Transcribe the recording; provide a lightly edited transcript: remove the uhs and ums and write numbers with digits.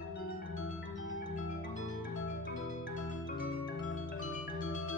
(no speech)